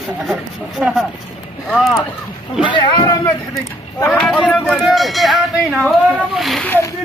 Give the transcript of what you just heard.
قول لي عارة ما تحدي. عاطينا، قول لي ربي عاطينا.